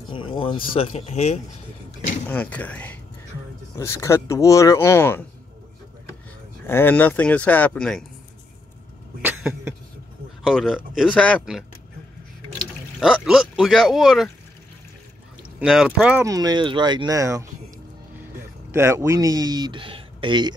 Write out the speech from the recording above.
1 second here. Okay. Let's cut the water on. And nothing is happening. Hold up. It's happening. Oh, look, we got water. Now the problem is right now that we need a